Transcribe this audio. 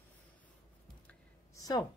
So.